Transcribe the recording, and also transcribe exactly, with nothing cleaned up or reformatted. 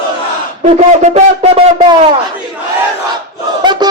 বিচার যেতে দেব না।